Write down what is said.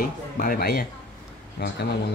37 nha. Rồi, cảm ơn mọi người.